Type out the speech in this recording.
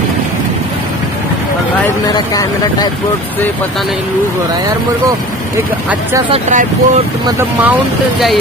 और गाइस मेरा camera tripod से पता नहीं लूज हो रहा है यार। मेरे को एक अच्छा सा ट्राइपॉड मतलब माउंट चाहिए।